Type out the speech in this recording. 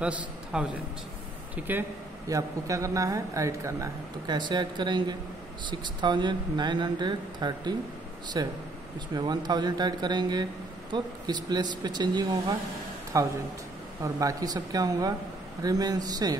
Plus 1000, ठीक है। ये आपको क्या करना है, ऐड करना है। तो कैसे ऐड करेंगे, 6937, इसमें 1000 ऐड करेंगे तो किस प्लेस पे चेंजिंग होगा, 1000, और बाकी सब क्या होगा, रिमेन सेम।